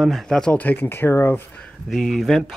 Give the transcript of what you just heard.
That's all taken care of. The vent